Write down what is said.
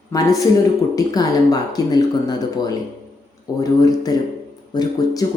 മനസ്സിലൊരു കുട്ടിക്കാലം ബാക്കി നിൽക്കുന്നത് പോലെ ഓരോരുത്തരും ഒരു കൊച്ചു.